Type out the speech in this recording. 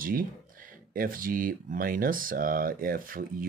Fg minus FU.